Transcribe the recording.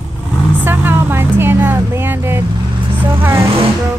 Somehow Montana landed so hard it broke.